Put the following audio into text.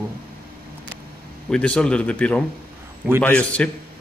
We desolder the PROM, the BIOS chip.